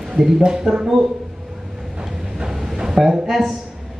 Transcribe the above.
Jadi dokter, Bu, PNS.